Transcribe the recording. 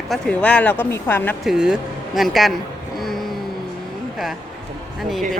ก็ถือว่าเราก็มีความนับถือเหมือนกัน ค่ะ อันนี้เป็น